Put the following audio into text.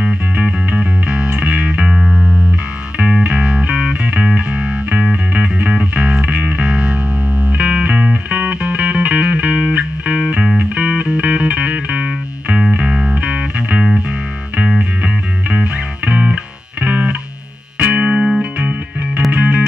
(no speech)